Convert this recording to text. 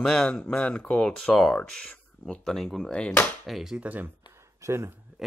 Man Called Sarge, mutta niin kuin ei siitä sen.